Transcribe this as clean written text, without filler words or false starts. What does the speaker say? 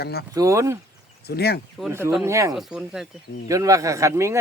เนาะ ศูนย์ ศูนย์แห้ง ศูนย์ก็ต้อง ศูนย์แห้ง เอาศูนย์ใส่ติ จนว่าขันมีเงิน